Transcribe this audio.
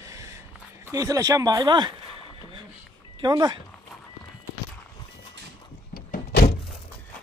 ¿Qué dice la chamba? Ahí va. ¿Qué onda?